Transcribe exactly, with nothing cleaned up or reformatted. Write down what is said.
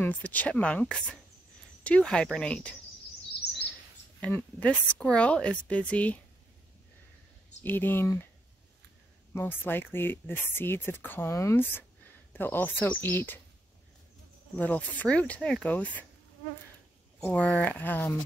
The chipmunks do hibernate. And this squirrel is busy eating most likely the seeds of cones. They'll also eat little fruit. There it goes. Or um,